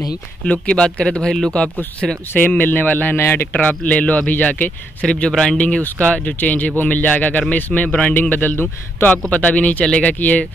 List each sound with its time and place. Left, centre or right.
0.4 s speech: centre
2.0 s speech: centre
2.3 s a man's voice: left
3.2 s a man's voice: left
3.5 s a man's voice: left
5.0 s speech: centre
5.6 s a man's voice: left